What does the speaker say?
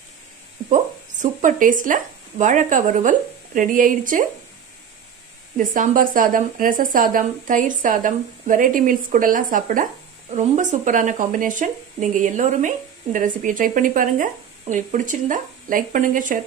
இப்போ சூப்பர் டேஸ்ட்ல வாழைக்காய் வறுவல் ரெடி ஆயிடுச்சு. இந்த சாம்பார் சாதம், ரச சாதம், தயிர் சாதம், வெரைட்டி மீல்ஸ் கூடலாம் சாப்பிட ரொம்ப சூப்பரான காம்பினேஷன். நீங்க எல்லோருமே இந்த ரெசிபியை ட்ரை பண்ணி பாருங்க. உங்களுக்கு பிடிச்சிருந்தா லைக் பண்ணுங்க, ஷேர்.